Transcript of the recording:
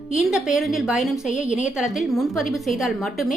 இந்த பேருந்தில் பயணம் செய்ய இணையதளத்தில் முன்பதிவு செய்தால் மட்டுமே